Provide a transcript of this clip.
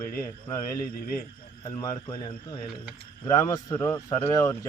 ಬೇಡಿ, ನಾವು ಹೇಳಿದ್ದೀವಿ, ಅಲ್ಲಿ ಮಾಡ್ಕೊಳ್ಳಿ ಅಂತ ಹೇಳಿದ್ರು. ಗ್ರಾಮಸ್ಥರು ಸರ್ವೆ ಅವ್ರ.